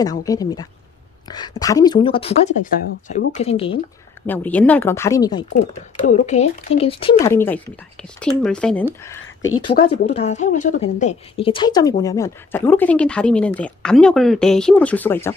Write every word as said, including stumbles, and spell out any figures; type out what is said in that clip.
나오게 됩니다. 다리미 종류가 두 가지가 있어요. 자, 이렇게 생긴 그냥 우리 옛날 그런 다리미가 있고 또 이렇게 생긴 스팀 다리미가 있습니다. 이렇게 스팀을 쐬는 이 두 가지 모두 다 사용하셔도 되는데 이게 차이점이 뭐냐면, 자, 이렇게 생긴 다리미는 이제 압력을 내 힘으로 줄 수가 있죠.